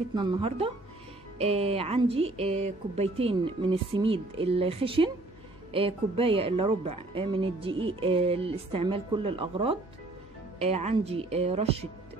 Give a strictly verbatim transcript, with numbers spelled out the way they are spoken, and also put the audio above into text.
النهارده آه عندي آه كوبايتين من السميد الخشن، آه كوباية الا ربع آه من الدقيق آه لاستعمال كل الأغراض، آه عندي آه رشه.